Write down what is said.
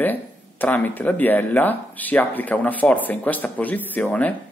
Tramite la biella si applica una forza in questa posizione.